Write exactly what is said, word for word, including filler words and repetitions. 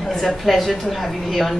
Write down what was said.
It's a pleasure to have you here on.